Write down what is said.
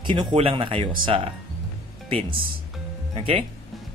Kinukulang na kayo sa pins. Okay?